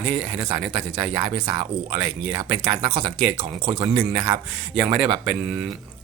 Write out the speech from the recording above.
ที่เฮนเดอร์สันเนี่ยตัดสินใจย้ายไปซาอุอะไรอย่างนี้นะครับเป็นการตั้งข้อสังเกตของคนคนหนึ่งนะครับยังไม่ได้แบบเป็น